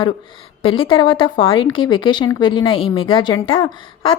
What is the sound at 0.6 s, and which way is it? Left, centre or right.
Speech, left.